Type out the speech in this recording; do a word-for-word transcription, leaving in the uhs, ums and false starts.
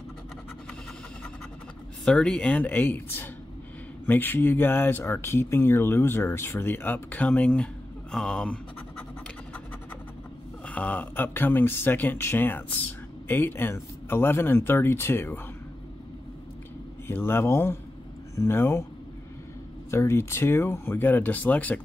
thirty and eight. Make sure you guys are keeping your losers for the upcoming, um, uh, upcoming second chance. eight and eleven and thirty-two. eleven, no. thirty-two. We got a dyslexic.